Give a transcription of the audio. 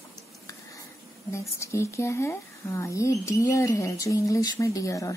Next ये क्या है? हाँ, ये डियर है, जो इंग्लिश में डियर और